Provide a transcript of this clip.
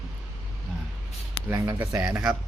แรงดันกระแสนะครับ